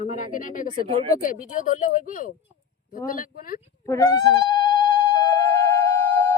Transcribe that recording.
আমার আগে নেমে গেছে, ধরবো কে? ভিডিও ধরলে হইব, ধরতে লাগবো না। ধরে।